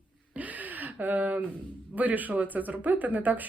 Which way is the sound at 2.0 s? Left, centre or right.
Right.